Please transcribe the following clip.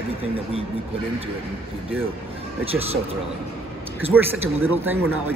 Everything that we put into it and we do. It's just so thrilling. Because we're such a little thing. We're not like